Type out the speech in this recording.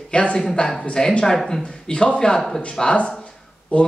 Herzlichen Dank fürs Einschalten. Ich hoffe, ihr hattet Spaß.